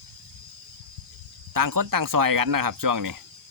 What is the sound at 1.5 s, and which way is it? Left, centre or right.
Speech, right.